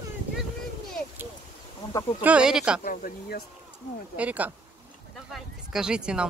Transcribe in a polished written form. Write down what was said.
Он такой Что, Эрика? Правда, не ест. Ну, это... Эрика, скажите нам.